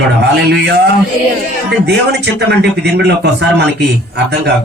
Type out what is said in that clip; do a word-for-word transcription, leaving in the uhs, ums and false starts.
హల్లెలూయా. అంటే దేవుని చిత్తం అంటే దీని మీద ఒక్కోసారి మనకి అర్థం కాదు.